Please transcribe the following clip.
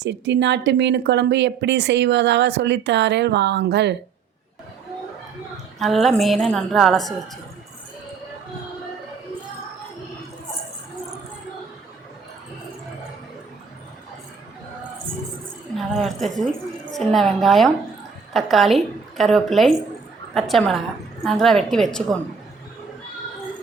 செட்டிநாட்டு மீன் குழம்பு எப்படி செய்வதாக சொல்லித்தாரேன் வாங்கள். நல்லா மீனை நன்றாக அலசி வச்சுக்கணும். நல்லா எடுத்து வச்சு சின்ன வெங்காயம், தக்காளி, கருவேப்பிலை, பச்சை மிளகாய் நன்றாக வெட்டி வச்சுக்கணும்.